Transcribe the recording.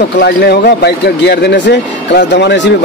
तो क्लच नहीं होगा, बाइक का गियर देने से, क्लच दबाने से भी।